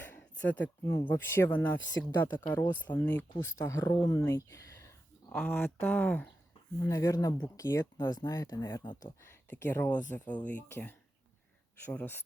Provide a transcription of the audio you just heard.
Це так, ну, вообще вона завжди така росла, в неї куст огромний. А та, ну, наверное, букетна, знаєте, наверное, то такі рози великі, що ростуть.